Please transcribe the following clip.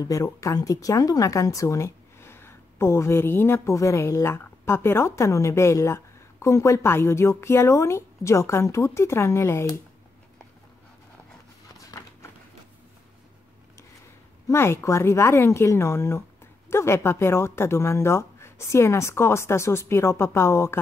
Albero, canticchiando una canzone. Poverina, poverella, Paperotta non è bella, con quel paio di occhialoni giocan tutti tranne lei. Ma ecco arrivare anche il nonno. Dov'è Paperotta? Domandò. Si è nascosta, sospirò Papà Oca.